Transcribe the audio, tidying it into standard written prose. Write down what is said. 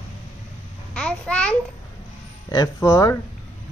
Elephant. F for?